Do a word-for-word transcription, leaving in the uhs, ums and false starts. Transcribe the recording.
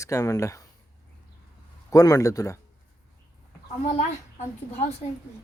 काय म्हणलं? कोण म्हणलं तुला? आम्हाला आमचे भाव सांगितले.